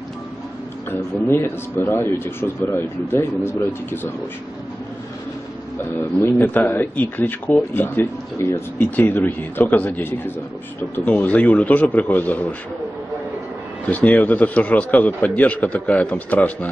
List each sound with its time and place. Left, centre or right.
1.2 s speech: left
5.9 s speech: left
8.7 s speech: left
11.1 s speech: centre
13.8 s speech: centre